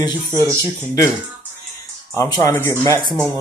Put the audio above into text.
As you feel that you can do. I'm trying to get maximum.